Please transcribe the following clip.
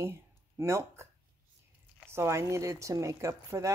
Milk. So I needed to make up for that.